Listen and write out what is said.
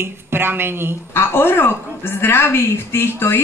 V prameni. A o rok v zdraví v týchto